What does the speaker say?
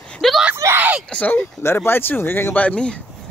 There go a snake! So, let it bite you. It ain't gonna bite me.